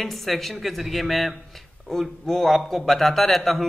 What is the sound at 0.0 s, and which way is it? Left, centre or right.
A man's voice, centre.